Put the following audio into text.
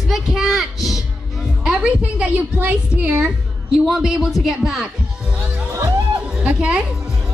The catch. Everything that you placed here, you won't be able to get back. Okay?